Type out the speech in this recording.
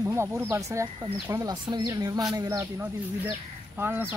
බොහොම අපූර්ව පරිසරයක් කොළඹ ලස්සන විදිහට නිර්මාණය වෙලා තියෙනවා. ඉතින් විවිධ පාලන.